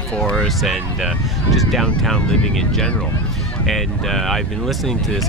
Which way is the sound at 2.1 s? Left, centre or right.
Centre.